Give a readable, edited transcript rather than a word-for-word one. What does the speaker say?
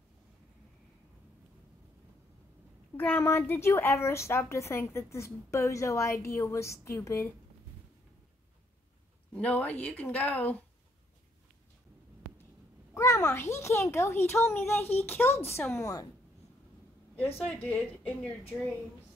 Grandma, did you ever stop to think that this bozo idea was stupid? Noah, you can go. Grandma, he can't go. He told me that he killed someone. Yes, I did. In your dreams.